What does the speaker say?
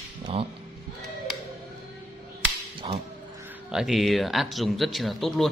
Đó. Đó. Đấy thì át dùng rất là tốt luôn.